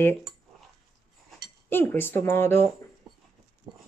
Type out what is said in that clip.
In questo modo.